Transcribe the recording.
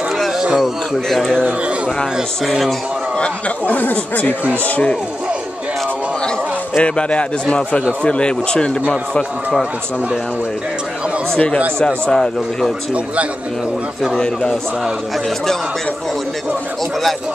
Whole clique out here behind the scenes. TP shit. Everybody out this motherfucker affiliated with Trinity motherfucking Park in some damn way. We still got the south side over here too. You know, we affiliated all sides over here.